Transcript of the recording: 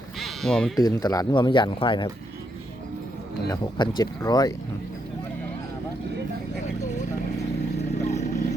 งัวมันตื่นตลาดงัวมันยันควายนะครับ นั่นนะ6,700